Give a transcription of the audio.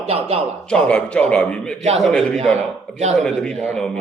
ကြောက်လာ ကြောက်လာပြီကြောက်လာပြီမင်းအပြင်ထွက်လည်းသတိထားတော့အပြင်ထွက်လည်းသတိထားတော့။